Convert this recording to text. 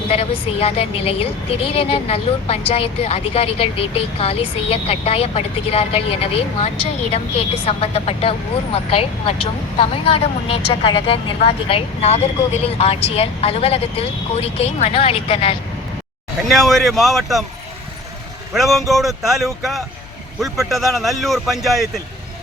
தொந்தரவு செய்யாத நிலையில் திடீரென நல்லூர் பஞ்சாயத்து அதிகாரிகள் வீட்டை காலி செய்ய கட்டாயப்படுத்துகிறார்கள். எனவே மாற்று இடம் கேட்டு சம்பந்தப்பட்ட ஊர் மக்கள் மற்றும் தமிழ்நாடு முன்னேற்ற கழக நிர்வாகிகள் நாகர்கோவிலில் ஆட்சியர் அலுவலகத்தில் கோரிக்கை மனு அளித்தனர். கன்னியாகுமரி மாவட்டம் விளவங்கோடு தாலுகா உள்பட்டதான நல்லூர் பஞ்சாயத்தில்.